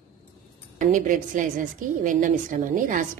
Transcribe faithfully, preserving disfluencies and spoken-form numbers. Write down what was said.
అన్ని బ్రెడ్ స్లైసెస్కి వెన్న మిశ్రమాన్ని రాసి.